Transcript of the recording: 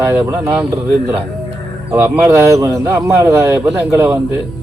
தாயப்பனா நான் இருந்தாங்க. அப்போ அம்மாவோட தாயப்பன் இருந்தால் அம்மாவோட தாயப்பன் எங்களை வந்து.